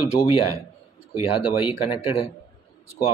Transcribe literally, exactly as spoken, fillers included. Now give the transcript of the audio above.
जो भी आए इसको यहाँ दबाइए, कनेक्टेड है। इसको।